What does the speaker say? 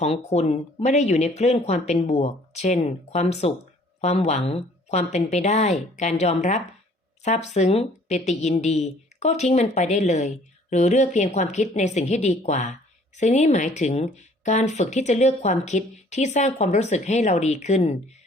ของคุณไม่ได้อยู่ในคลื่นความเป็นบวก เช่น ความสุข ความหวัง ความเป็นไปได้ การยอมรับ ซาบซึ้ง ปิติยินดี ก็ทิ้งมันไปได้เลย หรือเลือกเพียงความคิดในสิ่งที่ดีกว่า สิ่งนี้หมายถึงการฝึกที่จะเลือกความคิดที่สร้างความรู้สึกให้เราดีขึ้น